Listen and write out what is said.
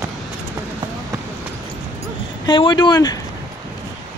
Hey, we're doing.